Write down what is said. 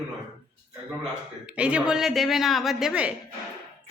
নয়, একদম লাস্টে। এই যে বললে দেবে না, আবার দেবে?